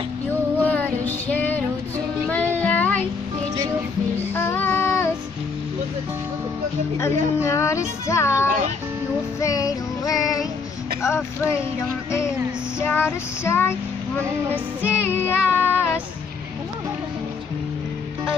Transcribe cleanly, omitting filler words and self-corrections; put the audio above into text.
You were the shadow to my light. Did you feel us? Another side, you fade away. Afraid I'm inside of sight. Wanna see us.